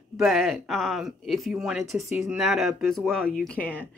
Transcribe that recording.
But if you wanted to season that up as well, you can.